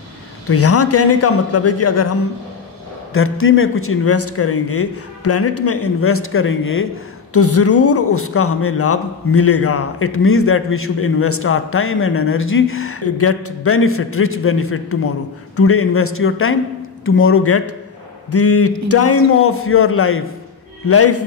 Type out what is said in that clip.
तो यहाँ कहने का मतलब है कि अगर हम धरती में कुछ इन्वेस्ट करेंगे, प्लेनेट में इन्वेस्ट करेंगे, तो ज़रूर उसका हमें लाभ मिलेगा। It means that we should invest our time and energy, get benefit, rich benefit tomorrow. Today invest your time, tomorrow get the time of your life. Life.